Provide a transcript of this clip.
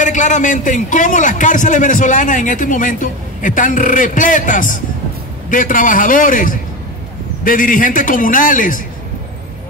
Claramente en cómo las cárceles venezolanas en este momento están repletas de trabajadores, de dirigentes comunales.